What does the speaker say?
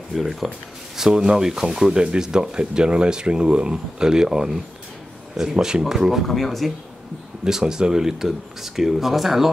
We record. So now we conclude that this dog had generalized ringworm earlier on. Has much improved. Coming out, see? This consider very little scale. No, last time a lot.